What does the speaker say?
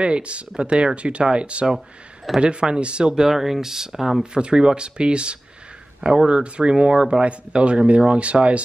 8s, but they are too tight. So I did find these sealed bearings for $3 a piece. I ordered 3 more, but those are going to be the wrong size.